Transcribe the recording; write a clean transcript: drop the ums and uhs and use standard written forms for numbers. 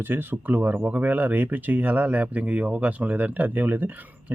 శుక్రవారం. ఒకవేళ రేపే చేయాలా లేకపోతే ఇంక ఈ అవకాశం లేదంటే అదేం లేదు.